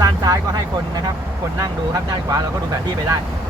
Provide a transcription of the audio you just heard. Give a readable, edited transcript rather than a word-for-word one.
ด้านซ้ายก็ให้คนนะครับ คนนั่งดูครับด้านขวาเราก็ดูแผนที่ไปได้